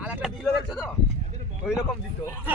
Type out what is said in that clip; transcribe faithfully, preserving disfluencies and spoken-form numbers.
আর একটা দিল দেখছো তো, ওই রকম দিত।